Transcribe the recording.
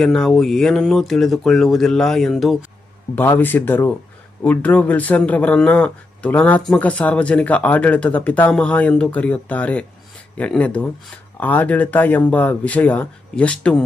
ನಾವು ಏನನ್ನೂ ತಿಳಿದುಕೊಳ್ಳುವುದಿಲ್ಲ ಎಂದು ಭಾವಿಸಿದ್ದರು. ವುಡ್ರೋ ವಿಲ್ಸನ್ರವರನ್ನು ತುಲನಾತ್ಮಕ ಸಾರ್ವಜನಿಕ ಆಡಳಿತದ ಪಿತಾಮಹ ಎಂದು ಕರೆಯುತ್ತಾರೆ. ಎಂಟನೇದು, ಆಡಳಿತ ಎಂಬ ವಿಷಯ ಎಷ್ಟು.